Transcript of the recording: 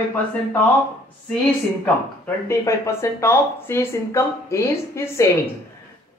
Percent of C's income, 25% of C's income is his savings.